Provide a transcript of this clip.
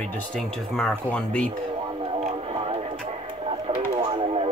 Distinctive Mark 1 beep.